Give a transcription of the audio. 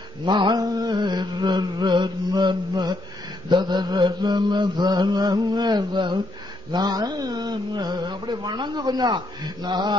அப்படி வணங்கு கொஞ்சம்.